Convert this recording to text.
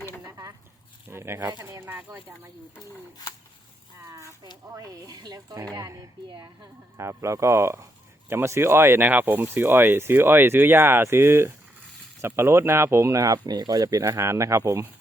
ย็นนะคะ นี่นะครับ ได้คะแนนมาก็จะมาอยู่ที่ แปลงอ้อย แล้วก็หญ้าเนเปีย ครับแล้วก็ จะมาซื้ออ้อยนะครับ ผมซื้ออ้อย ซื้ออ้อย ซื้อหญ้าซื้อ สับปะรดนะครับ ผมนะครับ นี่ก็จะเป็นอาหารนะครับ ผม